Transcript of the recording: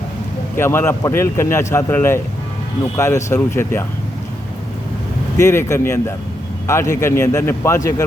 કે અમારા પટેલ કન્યા છાત્રાલયનું કાર્ય શરૂ છે ત્યાં 13 એકરની અંદર, 8 એકરની અંદર ને 5 એકર.